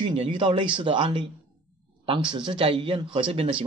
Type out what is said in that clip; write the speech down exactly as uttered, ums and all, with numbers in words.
去年遇到类似的案例，当时这家医院和这边的情。